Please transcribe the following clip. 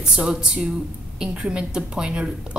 So to increment the pointer